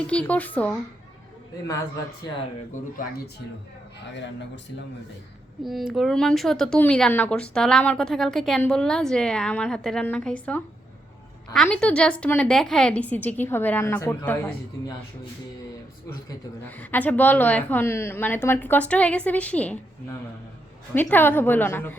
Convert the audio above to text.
কি করছো? এই মাছ ভাজছি, আর গরু তো আগে ছিল, আগে রান্না করছিলাম ওইটাই। গরুর মাংস তো তুমি রান্না করছো, তাহলে আমার কথা কালকে কেন বললা যে আমার হাতে রান্না খাইছো? আমি তো জাস্ট মানে দেখায় দিছি যে কিভাবে রান্না করতে আচ্ছা, আমি খাওয়াই হয়। দিছি, তুমি আসো, ওই যে ওষুধ খাইতে হবে, রাখো। আচ্ছা বলো এখন, মানে তোমার কি কষ্ট হয়ে গেছে বেশি? না না না, মিথ্যা কথা বলো না। জন্য।